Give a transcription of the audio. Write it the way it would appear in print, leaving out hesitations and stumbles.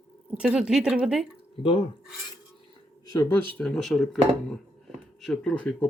Це тут літр води? Да. Все, бачите, наша рибка воно ще трохи.